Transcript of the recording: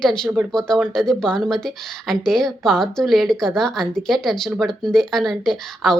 Tension పడిపోతూ ఉంటుంది భానుమతి. అంటే పార్థు లేడు కదా అందుకే టెన్షన్ పడుతుంది అని అంటే.